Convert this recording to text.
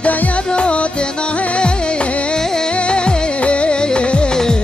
Dayaro dena.